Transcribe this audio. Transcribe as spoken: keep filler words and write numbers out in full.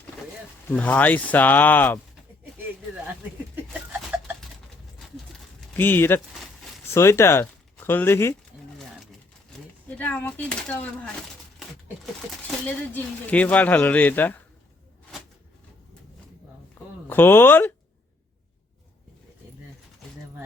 ভাই সাব, কি এটা? সোয়েটার? খোল দেখি। এটা আমাকেই দিতে হবে ভাই, ছেলেদের জিনিস। কে পাঠালো রে এটা? খোল।